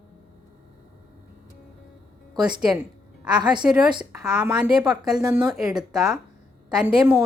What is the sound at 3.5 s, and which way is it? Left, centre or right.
A woman's voice, centre.